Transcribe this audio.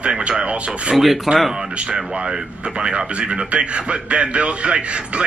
Thing, which I also fully do not understand why the bunny hop is even a thing. But then they'll like.